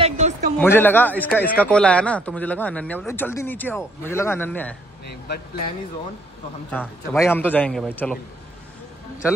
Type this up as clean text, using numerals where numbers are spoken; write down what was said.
मुझे लगा इसका कॉल आया ना, तो मुझे लगा अनन्या बोले जल्दी नीचे आओ, मुझे लगा अनन्या है। नहीं, but plan is on, तो हम हाँ तो भाई हम तो जाएंगे भाई, चलो। चले।